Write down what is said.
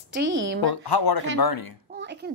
Steam. Well, hot water can burn you. Well, it can.